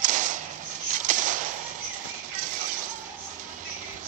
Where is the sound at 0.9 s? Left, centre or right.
Right.